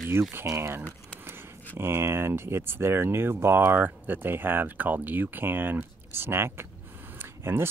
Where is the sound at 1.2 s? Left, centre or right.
Right.